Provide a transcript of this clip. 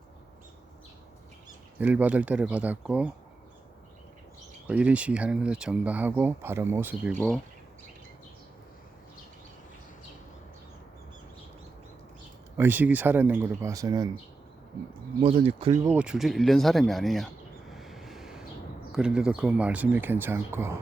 열 받을 때를 받았고, 1인 시위 하는 것은 정당하고 바른 모습이고, 의식이 살아있는 걸로 봐서는 뭐든지 글 보고 줄줄 읽는 사람이 아니야. 그런데도 그 말씀이 괜찮고.